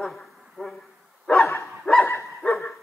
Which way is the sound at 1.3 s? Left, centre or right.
Centre.